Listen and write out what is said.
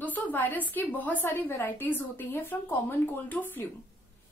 दोस्तों, वायरस की बहुत सारी वेराइटीज होती हैं, from common cold to flu.